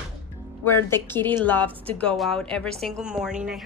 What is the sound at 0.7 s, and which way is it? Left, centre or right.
A woman's voice, centre.